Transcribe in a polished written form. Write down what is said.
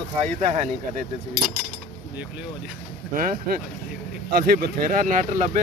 دکھائی تاں ہے نہیں کدے تصویر۔ دیکھ لیو اج۔ ہیں؟ اسیں بتھیرا نیٹ لبھیا۔